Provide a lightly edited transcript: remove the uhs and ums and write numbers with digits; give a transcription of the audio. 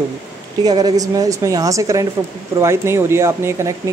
होगी, ठीक है। अगर इसमें यहाँ से करंट प्रवाहित नहीं हो रही है, आपने ये कनेक्ट नहीं।